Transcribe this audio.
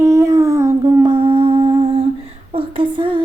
ఆగుమా ఒకసారి.